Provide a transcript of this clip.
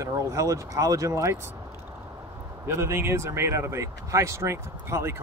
Than our old halogen lights. The other thing is they're made out of a high-strength polycarbonate.